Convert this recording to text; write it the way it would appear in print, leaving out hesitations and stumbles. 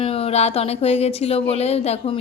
রাত অনেক হয়ে গেছিলো বলে দেখো।